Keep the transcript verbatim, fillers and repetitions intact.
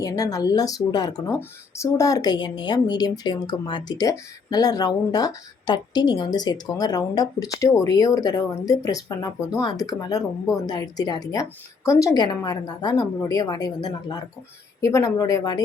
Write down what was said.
எண்ணெய் நல்லா சூடாக இருக்கணும். சூடாக இருக்க எண்ணெயை மீடியம் ஃப்ளேமுக்கு மாற்றிட்டு நல்லா ரவுண்டாக தட்டி நீங்கள் வந்து சேர்த்துக்கோங்க. ரவுண்டாக பிடிச்சிட்டு ஒரே ஒரு தடவை வந்து ப்ரெஸ் பண்ணால் போதும். அதுக்கு மேலே ரொம்ப வந்து அழுத்திடாதீங்க. கொஞ்சம் கனமாக இருந்தால் தான் நம்மளுடைய வடை வந்து நல்லாயிருக்கும். இப்போ நம்மளுடைய வடை.